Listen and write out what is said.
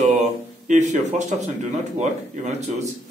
So if your first option do not work, you're going to choose.